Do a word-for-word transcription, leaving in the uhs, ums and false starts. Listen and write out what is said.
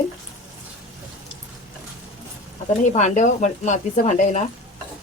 आता ना हे भांडं, मातीचं भांडं आहे ना.